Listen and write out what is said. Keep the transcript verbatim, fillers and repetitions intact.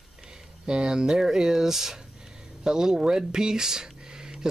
And there is that little red piece.